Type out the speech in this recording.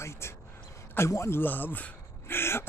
I want love.